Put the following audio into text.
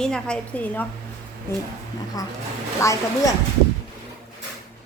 นะคะ FC เนาะ นี่นะคะ ลายกระเบื้อง